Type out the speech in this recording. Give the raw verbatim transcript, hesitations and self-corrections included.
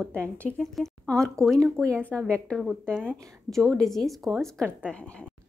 होता है, ठीक है। और कोई ना कोई ऐसा वेक्टर होता है जो डिजीज़ कॉज करता है।